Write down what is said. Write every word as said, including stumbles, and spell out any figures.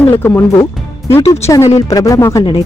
வருடங்களுக்கு முன்பு யூடியூப் சேனலில் பிரபலமாக நினைத்தார்.